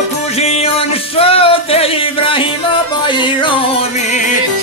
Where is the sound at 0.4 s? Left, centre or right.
Centre.